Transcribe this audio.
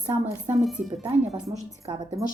Саме ці питання вас можуть цікавити. Може,